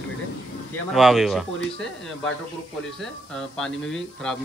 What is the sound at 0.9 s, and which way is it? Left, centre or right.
Speech, centre.